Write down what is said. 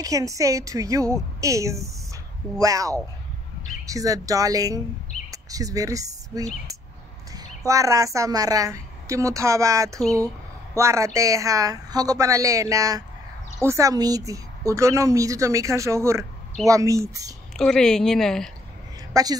I can say to you is, well, she's a darling. She's very sweet. Wa rasa mara ke motho wa batho, wa ratega. Ha o kopana le ena o sa mo itse, o tlo no mo itse, o tlo make sure gore wa mo itse. O reng na? But she's